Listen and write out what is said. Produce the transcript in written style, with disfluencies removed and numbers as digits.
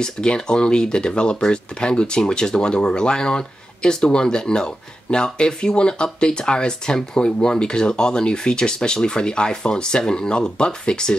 Again, only the developers, the Pangu team, which is the one that we're relying on, is the one that know. Now, if you want to update to iOS 10.1 because of all the new features, especially for the iPhone 7 and all the bug fixes,